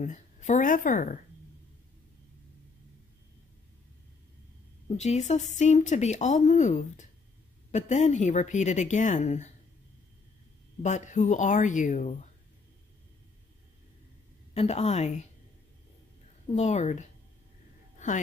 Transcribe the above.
Forever. Jesus seemed to be all moved, but then he repeated again, "But who are you?" And I, "Lord, I